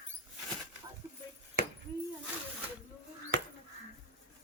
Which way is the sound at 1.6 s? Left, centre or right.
Right.